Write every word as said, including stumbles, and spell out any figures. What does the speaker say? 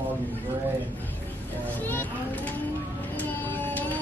Gray.